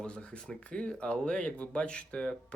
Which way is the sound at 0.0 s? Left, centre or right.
Left.